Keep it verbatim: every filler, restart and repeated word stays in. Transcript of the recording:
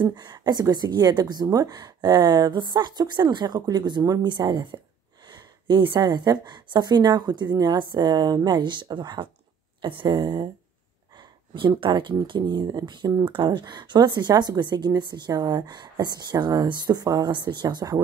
اسكواسكي داك الزمور آه بصح توكسن الخيق كل زمور مي ساعة ثلاثة يسعى ثلاثة صافي. نا كنت دني غاس آه معليش أروح أث مكي نقرا كي كاين مكي نقرا شغل سلكا اسكواسكي سلكا اسلكا ستوفغ سلكا.